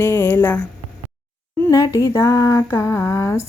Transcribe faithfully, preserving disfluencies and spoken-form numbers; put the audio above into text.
నేల. నిన్నటిదాకా.